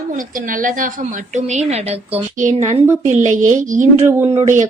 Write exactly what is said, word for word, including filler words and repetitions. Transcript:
உனக்கு நல்லதாக மட்டுமே நடக்கும். என் அன்பு பிள்ளையே, இன்று உன்னுடைய